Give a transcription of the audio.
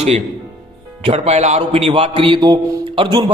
છે. ઝડપાયેલા આરોપીની વાત કરીએ તો અર્જુનભાઈ.